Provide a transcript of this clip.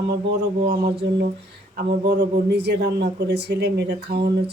আমার বড় বউ আমার জন্য, আমার বড় বউ নিজে রান্না করে ছেলে মেয়েরা খাওয়ানোর।